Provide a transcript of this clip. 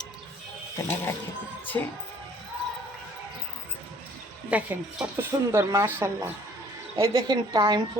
এখানে রেখে দিচ্ছি। দেখেন কত সুন্দর মাশাআল্লাহ। এই দেখেন টাইম।